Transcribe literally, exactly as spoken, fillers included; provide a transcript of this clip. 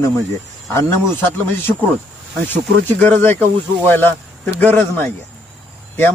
म्हणजे अन्न ऊसातलं म्हणजे शुक्रोज, आणि शुक्रोजची गरज आहे का ऊस उगवायला? तर गरज नाही आहे. त्या.